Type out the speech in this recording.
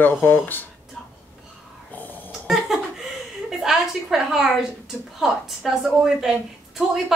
Little fox. Double par. It's actually quite hard to putt. That's the only thing. Totally fine.